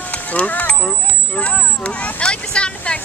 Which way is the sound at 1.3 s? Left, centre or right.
Left.